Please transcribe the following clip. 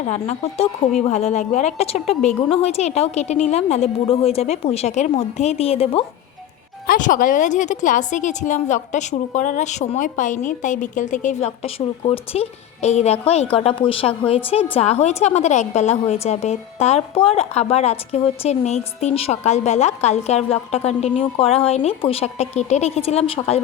রান্না করতেও খুবই ভালো লাগবে। আর একটা ছোট্ট বেগুনও হয়েছে, এটাও কেটে নিলাম, নাহলে বুড়ো হয়ে যাবে, পুঁই শাকের মধ্যেই দিয়ে দেবো। আর সকালবেলা যেহেতু ক্লাসে গেছিলাম, ভ্লগটা শুরু করার আর সময় পাইনি, তাই বিকেল থেকেই ভ্লগটা শুরু করছি। এই দেখো, এই কটা পুঁই শাক হয়েছে, যা হয়েছে আমাদের একবেলা হয়ে যাবে। তারপর আবার আজকে হচ্ছে নেক্সট দিন সকালবেলা, কালকে আর ভ্লগটা কন্টিনিউ করা হয়নি, পুঁই শাকটা কেটে রেখেছিলাম সকাল।